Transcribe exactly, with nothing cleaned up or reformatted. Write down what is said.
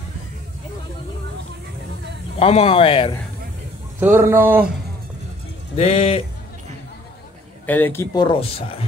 Vamos a ver. Turno de el equipo rosa.